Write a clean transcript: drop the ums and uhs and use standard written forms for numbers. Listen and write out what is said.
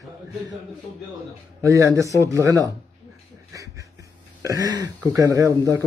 هي عندي الصوت الغناء. كون كان غير رمضان.